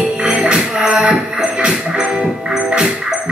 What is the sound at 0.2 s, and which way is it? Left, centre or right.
Music, right.